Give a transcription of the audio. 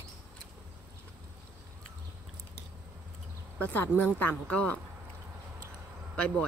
ปราสาทเมืองต่ำก็ ไปบ่อย